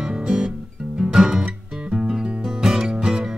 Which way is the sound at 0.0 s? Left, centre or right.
Centre.